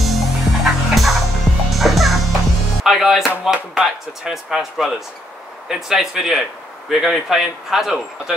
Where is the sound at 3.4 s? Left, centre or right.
Centre.